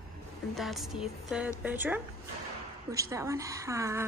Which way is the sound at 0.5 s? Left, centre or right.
Centre.